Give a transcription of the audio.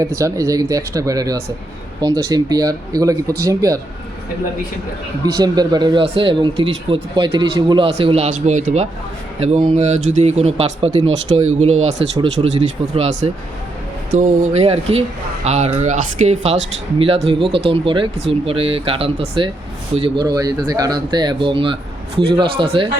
চান, এই জায়গায় কিন্তু এক্সট্রা ব্যাটারি আছে 50 এম্পিয়ার। এগুলো কি 25 এম্পিয়ার? এগুলো 20 ampere. 20 ampere battery আছে এবং 30, 35 এগুলো আছে, এগুলো আসবো হয়তো বা। এবং যদি কোনো পার্টসপাতি নষ্ট হয় এগুলোও আছে, ছোটো ছোটো জিনিসপত্র আছে। তো এই আর কি। আর আজকে ফার্স্ট মিলাদ হইব কতক্ষণ পরে, কিছুক্ষণ পরে কাঠ আনতেছে, ওই যে বড় ভাই যেতেছে কাঠ আনতে এবং ফুজুর আসতেছে।